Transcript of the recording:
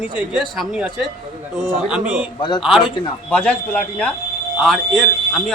নিচে এই যে সামনেই আছে। তো আমি আর বাজাজ প্লাটিনা। আর এর আমি।